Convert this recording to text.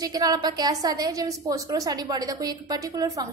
طریقے نال آپاں کہہ سکدے ہاں، جیویں سپوز کرو ساڈی باڈی دا کوئی اک پرٹیکولر